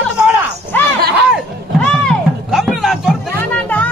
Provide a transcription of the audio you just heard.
கம்மி நான் சொல்றேன்.